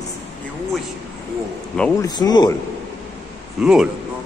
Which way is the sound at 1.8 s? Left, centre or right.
Centre.